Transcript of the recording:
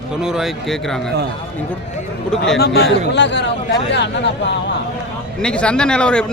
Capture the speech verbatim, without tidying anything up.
தொண்ணூறுரூவாய்க்கு கேட்குறாங்க. நீங்கள் கொடுக்கலையா? நீங்கள்? இன்னைக்கு சந்தை நிலவரம் எப்படி?